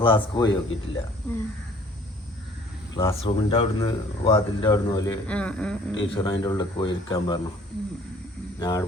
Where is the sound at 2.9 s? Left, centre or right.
Centre.